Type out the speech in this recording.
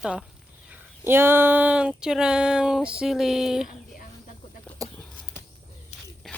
Ito. Yan, tirang sili. Ang dagko-dagko.